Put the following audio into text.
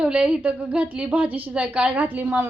ठेवले इथं घातली भाजी शिजाय, काय घातली मला.